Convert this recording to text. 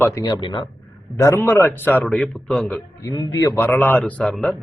பார்த்தீங்க அப்படின்னா தர்மராஜ் சாருடைய புத்தகங்கள், இந்திய வரலாறு சார்ந்த.